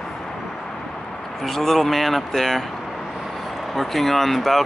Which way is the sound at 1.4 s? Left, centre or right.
Centre.